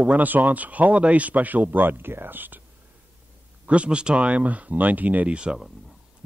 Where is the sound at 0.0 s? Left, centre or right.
Right.